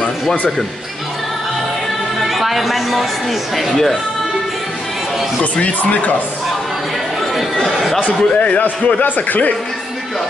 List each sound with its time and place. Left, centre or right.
2.2 s a sound: centre
3.5 s speech: centre
5.4 s speech: left
7.3 s speech: centre
8.0 s a man's voice: left
9.0 s speech: left